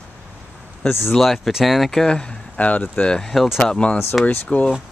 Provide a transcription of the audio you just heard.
This is Life Botanica out at the Hilltop Montessori School.